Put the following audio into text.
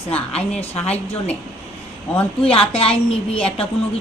না, আইনের সাহায্য নে। অন তুই হাতে আইন নিবি একটা কোনো।